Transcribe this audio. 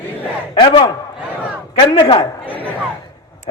এবং কেমনে খায়?